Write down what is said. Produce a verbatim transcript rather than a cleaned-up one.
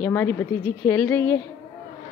ये हमारी भतीजी खेल रही है।